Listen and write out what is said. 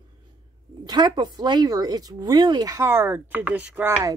Type of flavor, it's really hard to describe.